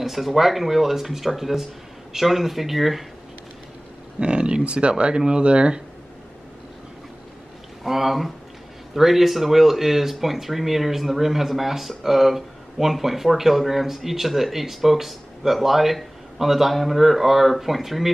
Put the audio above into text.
It says a wagon wheel is constructed as shown in the figure, and you can see that wagon wheel there. The radius of the wheel is 0.3 meters and the rim has a mass of 1.4 kilograms. Each of the 8 spokes that lie on the diameter are 0.3